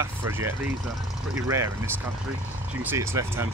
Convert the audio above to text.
Suffragette, these are pretty rare in this country. As you can see, it's left-hand